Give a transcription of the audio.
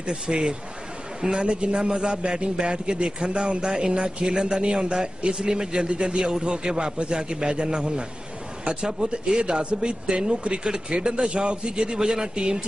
تے فیر نالے جنا مزہ بیٹنگ بیٹھ کے دیکھن دا آؤندا، اینا کھیلن دا نہیں آؤندا۔ اس لئی میں جلدی جلدی آؤٹ ہو کے واپس جا کے بہہ جانا ہوندا۔ اچھا پت، ایہہ دس بئی تینوں کرکٹ کھیڈن دا شوق سی جیہدی وجہ نال ٹیم چ